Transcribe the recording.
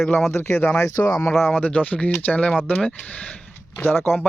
এগুলো আমাদেরকে জানাইছো। আমরা আমাদের যশোর কৃষি চ্যানেলের মাধ্যমে যারা কোম্পানি।